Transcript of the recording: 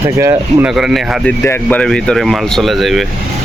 থেকে মনে করেন এই হাদির দিয়ে একবারে ভিতরে মাল চলে যাবে।